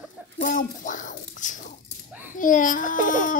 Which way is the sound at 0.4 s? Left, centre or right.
Left.